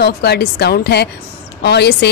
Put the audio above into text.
Of का discount है और ये सेल।